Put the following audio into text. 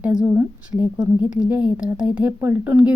जोडून शिलाई करून घेतलेली आहे. तर आता इथे पलटून घेऊ.